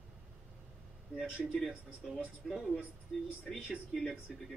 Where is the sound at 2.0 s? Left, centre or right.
Centre.